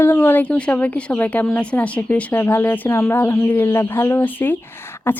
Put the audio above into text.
আসসালামু আলাইকুম সবাইকে, সবাই কেমন আছেন? আশা করি সবাই ভালো আছেন। আমরা আলহামদুলিল্লাহ ভালো আছি। আজকে।